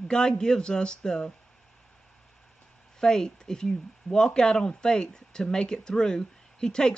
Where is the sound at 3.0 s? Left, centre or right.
Centre.